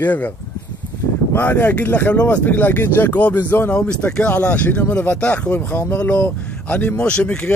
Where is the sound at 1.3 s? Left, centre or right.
Left.